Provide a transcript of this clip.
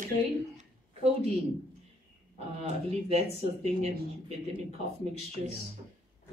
Okay, codeine. I believe that's the thing, and you get them in cough mixtures.